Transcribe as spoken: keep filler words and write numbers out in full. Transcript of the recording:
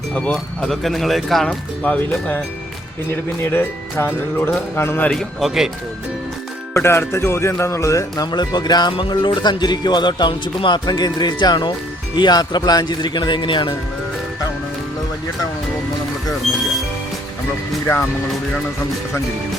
അപ്പോൾ അതൊക്കെ നിങ്ങൾ കാണും ഭാവിയിൽ, പിന്നീട് പിന്നീട് ചാനലിലൂടെ കാണുന്നതായിരിക്കും. ഓക്കെ, അടുത്ത ചോദ്യം എന്താണെന്നുള്ളത്, നമ്മളിപ്പോൾ ഗ്രാമങ്ങളിലൂടെ സഞ്ചരിക്കുമോ അതോ ടൗൺഷിപ്പ് മാത്രം കേന്ദ്രീകരിച്ചാണോ ഈ യാത്ര പ്ലാൻ ചെയ്തിരിക്കുന്നത്? എങ്ങനെയാണ്? ടൗണുകളിൽ, വലിയ ടൗണുകളൊന്നും നമ്മൾ കയറുന്നില്ല. നമ്മളൊക്കെ ഗ്രാമങ്ങളിലൂടെയാണ് സം- സഞ്ചരിക്കുന്നത്.